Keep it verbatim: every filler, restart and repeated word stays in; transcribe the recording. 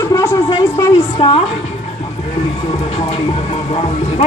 Proszę zejść z boiska. Bo